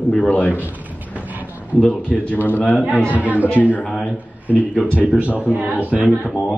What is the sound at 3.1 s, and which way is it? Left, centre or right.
Speech, right.